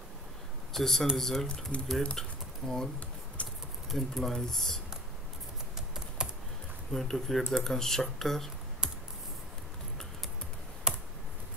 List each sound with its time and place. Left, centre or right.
0.7 s speech: centre
1.7 s speech: left
2.1 s pigeon: centre
3.4 s a sound: left
3.9 s speech: centre
5.8 s typing: centre
6.9 s speech: centre
8.8 s computer keyboard: centre
10.9 s computer keyboard: centre